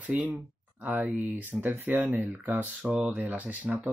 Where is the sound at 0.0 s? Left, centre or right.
Right.